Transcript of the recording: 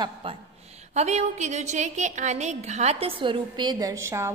56. હવે એવું કીધું છે કે આને ઘાત સ્વરૂપે દર્શાવો.